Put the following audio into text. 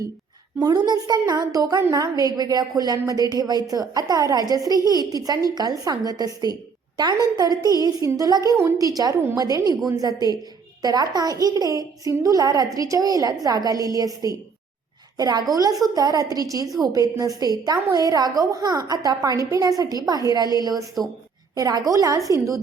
म्हणूनच त्यांना दोघांना वेगवेगळ्या खोल्यांमध्ये ठेवायचं. आता राजश्री ही तिचा निकाल सांगत असते. त्यानंतर ती सिंधूला घेऊन तिच्या रूममध्ये निघून जाते. तर आता इकडे सिंधूला रात्रीच्या वेळेला जाग आलेली असते. राघवला सुद्धा रात्रीची झोप येत नसते. त्यामुळे राघव हा आता पाणी पिण्यासाठी बाहेर आलेला असतो. राघवला सिंधू.